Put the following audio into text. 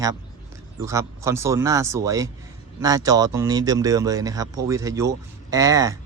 ครับ ดูครับคอนโซลหน้าสวย หน้าจอตรงนี้เดิมๆเลยนะครับพวกวิทยุแอร์